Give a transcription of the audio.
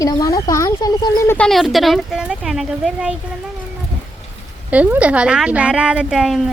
ஆனால் ஃபேன்ஸ் சொல்லல தானே ஒருத்தரும். இடத்துல கணக்கு பேர் கதைக்கணும் தான். எங்க நான் வராத டைம்.